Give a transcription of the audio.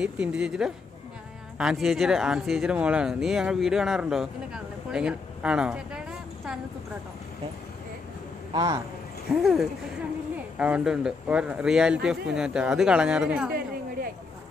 നീ ടിന്റു ചേച്ചിയുടെ ആൻസി ചേച്ചിയുടെ മോളാണ്. നീ ഞങ്ങൾ വീട് കാണാറുണ്ടോ? എങ്ങനെ ആണോ? ആ ആ ഉണ്ട് ഉണ്ട്. റിയാലിറ്റി ഓഫ് കുഞ്ഞാറ്റ അത് കളഞ്ഞായിരുന്നു.